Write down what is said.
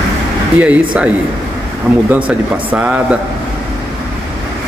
E é isso aí. A mudança de passada.